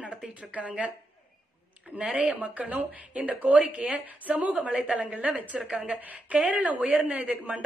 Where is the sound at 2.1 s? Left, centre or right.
Right.